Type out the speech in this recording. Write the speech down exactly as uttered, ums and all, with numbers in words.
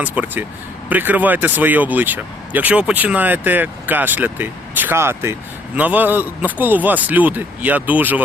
Транспорті, прикривайте своє обличчя. Якщо ви починаєте кашляти, чхати, нава- навколо вас люди, я дуже вас.